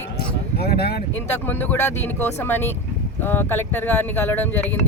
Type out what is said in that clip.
ఇంతకు ముందు కూడా దీనికోసమని కలెక్టర్ గారిని కలవడం జరిగింది.